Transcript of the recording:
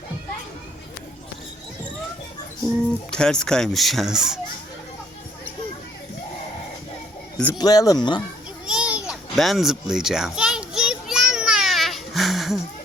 Hop, ters kaymış yalnız. Zıplayalım mı? Zıplayalım. Ben zıplayacağım. Sen zıplama.